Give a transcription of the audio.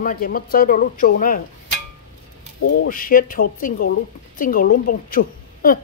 Nó chỉ mất chơi đồ lúc chủ nữa. Ô, shit, thầu tinh cầu lúc bông chủ.